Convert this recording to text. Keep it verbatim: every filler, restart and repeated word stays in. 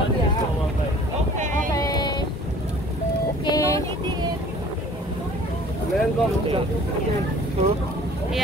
Okay. Okay. Okay.